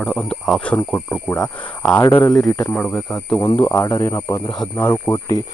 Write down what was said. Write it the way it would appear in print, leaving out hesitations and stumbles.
ಒಂದು ಆಪ್ಷನ್ ಕೊಟ್ಟರು ಕೂಡ ಆರ್ಡರಲ್ಲಿ ರಿಟರ್ನ್ ಮಾಡಬೇಕಾಗುತ್ತೆ. ಒಂದು ಆರ್ಡರ್ ಏನಪ್ಪ ಅಂದರೆ 16 ಕೋಟಿ.